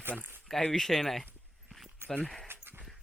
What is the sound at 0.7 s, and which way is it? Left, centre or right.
Speech, centre.